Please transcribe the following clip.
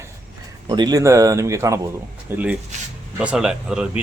ನೋಡಿ, ಇಲ್ಲಿಂದ ನಿಮಗೆ ಕಾಣಬಹುದು. ಇಲ್ಲಿ ಬಸಳೆ ಅದರ ಬೀಜ.